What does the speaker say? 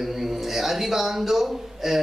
Arrivando.